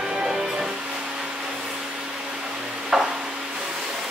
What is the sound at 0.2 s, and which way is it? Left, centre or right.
Music, right.